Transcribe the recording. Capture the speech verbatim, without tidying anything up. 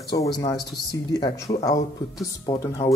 It's always nice to see the actual output, the spot and how